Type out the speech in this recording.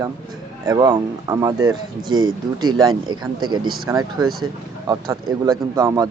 এবং আমাদের যে দুটি লাইন এখান থেকে ডিসকানেক্ট হয়েছে, অর্থাৎ এগুলা কিন্তু আমাদের।